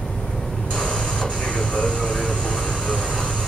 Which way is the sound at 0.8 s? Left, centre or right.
Centre.